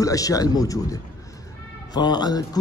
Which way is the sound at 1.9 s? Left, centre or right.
Centre.